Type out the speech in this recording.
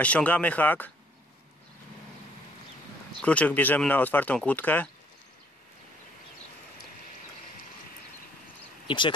Ściągamy hak. Kluczyk bierzemy na otwartą kłódkę i